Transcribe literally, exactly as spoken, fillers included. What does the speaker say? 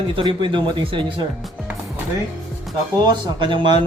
Ito rin po yung dumating sa inyo, sir. Okay? Tapos, ang kanyang manual.